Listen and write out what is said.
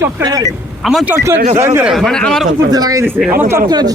আমার চট করে মানে আমার উপর দিয়ে লাগাই দিছে। আমার চট করে।